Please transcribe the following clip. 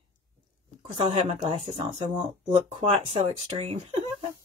Of course, I'll have my glasses on, so it won't look quite so extreme.